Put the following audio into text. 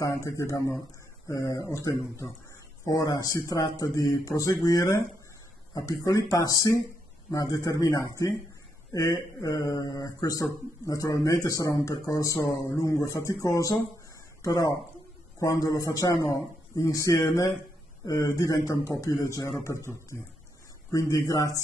Che abbiamo ottenuto. Ora si tratta di proseguire a piccoli passi, ma determinati, e questo naturalmente sarà un percorso lungo e faticoso, però quando lo facciamo insieme diventa un po' più leggero per tutti. Quindi grazie.